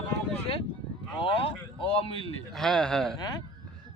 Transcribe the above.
অ অ মিললে। হ্যাঁ হ্যাঁ। হ্যাঁ।